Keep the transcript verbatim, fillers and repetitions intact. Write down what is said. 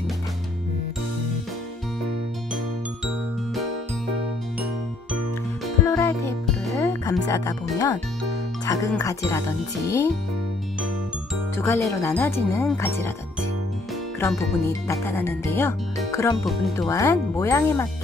플로럴 테이프를 감싸다 보면 작은 가지라든지 두 갈래로 나눠지는 가지라든지 그런 부분이 나타나는데요. 그런 부분 또한 모양에 맞게